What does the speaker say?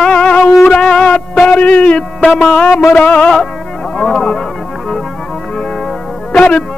او را تیری تمام را۔ کر۔